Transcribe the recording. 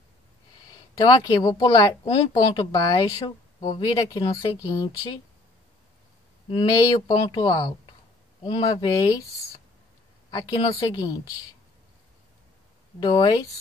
Então, aqui eu vou pular um ponto baixo, vou vir aqui no seguinte, meio ponto alto, uma vez, aqui no seguinte, dois.